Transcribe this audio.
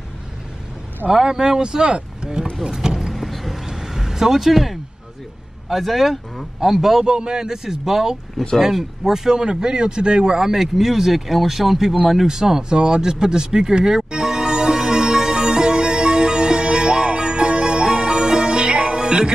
All right, man, what's up? Hey, how you doing? So what's your name? Isaiah. Isaiah? Uh-huh. I'm Bobo, man. This is Bo. What's up? And we're filming a video today where I make music and we're showing people my new song. So I'll just put the speaker here. Wow. Look.